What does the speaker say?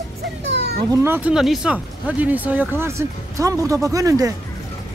Ya bunun altında Nisa. Hadi Nisa yakalarsın. Tam burada bak önünde.